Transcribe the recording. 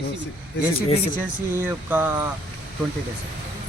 ఏసీబీకి చేసి ఒక 20 డేస్.